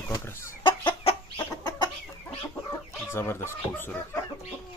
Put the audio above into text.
کۄکرَس۔ زبردست خوٗبصوٗرت۔